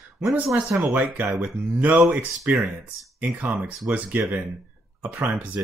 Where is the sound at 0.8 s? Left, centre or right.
Right.